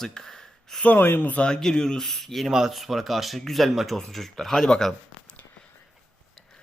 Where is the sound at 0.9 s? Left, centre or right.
Left.